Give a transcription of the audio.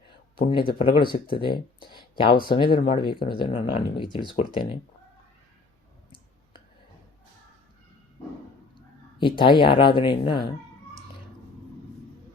ಪುಣ್ಯದ ಫಲಗಳು ಸಿಗ್ತದೆ. ಯಾವ ಸಮಯದಲ್ಲಿ ಮಾಡಬೇಕು ಅನ್ನೋದನ್ನು ನಾನು ನಿಮಗೆ ತಿಳಿಸ್ಕೊಡ್ತೇನೆ. ಈ ತಾಯಿ ಆರಾಧನೆಯನ್ನು.